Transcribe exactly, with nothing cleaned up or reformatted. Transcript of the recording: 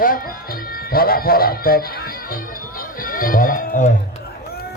พอละพอละแต่ พอละเออ